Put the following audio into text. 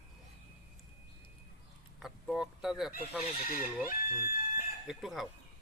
আর টকটা যে এত স্বাদ হচ্ছে কি বলবো, একটু খাও।